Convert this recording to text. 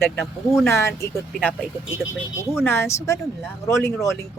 Ng puhunan, ikot, pinapaikot-ikot mo yung puhunan. So, ganun lang. Rolling-rolling.